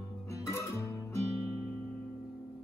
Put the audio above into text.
(no speech)